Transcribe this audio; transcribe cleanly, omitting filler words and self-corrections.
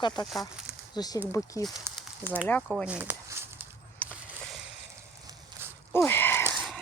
Така з усіх боків залякування йде. Ой.